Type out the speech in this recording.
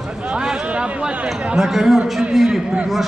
Марш, работаем. На ковер 4 приглашаю.